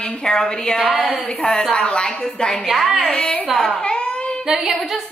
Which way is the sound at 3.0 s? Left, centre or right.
Centre.